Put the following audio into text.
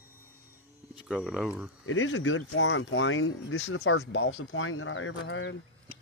Scroll it over. It is a good flying plane. This is the first balsa plane that I ever had.